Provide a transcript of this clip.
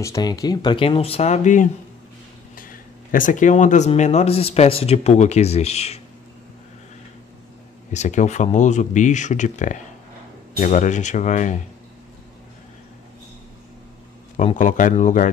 Gente tem aqui, para quem não sabe, essa aqui é uma das menores espécies de pulga que existe. Esse aqui é o famoso bicho de pé. E agora a gente vai... Vamos colocar ele no lugar.